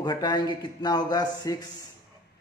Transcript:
घटाएंगे कितना होगा? 6।